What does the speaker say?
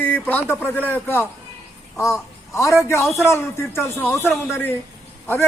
ఈ ప్రాంత ప్రజల యొక్క ఆరోగ్య అవసరాలను తీర్చాల్సిన అవసరం ఉందని, అదే.